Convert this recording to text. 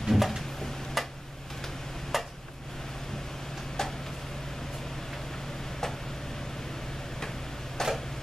(no speech)